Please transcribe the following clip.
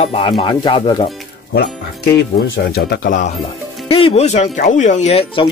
慢慢加都得噶。好啦，基本上就得噶啦。嗱，基本上九樣嘢就。